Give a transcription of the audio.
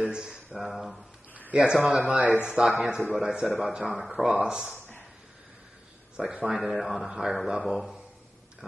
Yeah, some of my stock answers what I said about John the Cross. It's like finding it on a higher level.